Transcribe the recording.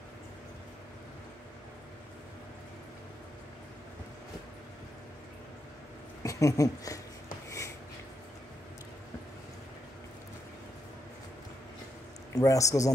Rascals on.